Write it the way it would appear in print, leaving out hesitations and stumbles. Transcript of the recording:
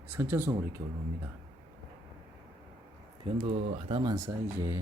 선천성으로 이렇게 올라옵니다. 변도 아담한 사이즈에.